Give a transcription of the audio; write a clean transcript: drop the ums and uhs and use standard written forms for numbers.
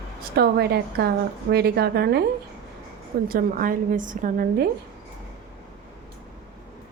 Stove వేడాక వేడి కాగానే కొంచెం ఆయిల్ వేస్తున్నానండి.